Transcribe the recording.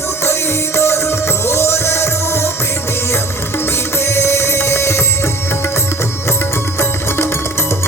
കൊയ്തൊരു ഘോരരൂപിണി അംബികേ.